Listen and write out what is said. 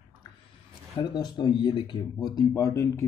Hello दोस्तों, ये देखिए बहुत इंपॉर्टेंट।